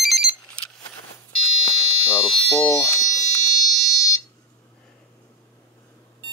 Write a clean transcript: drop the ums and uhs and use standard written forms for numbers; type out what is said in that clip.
Throttle's full.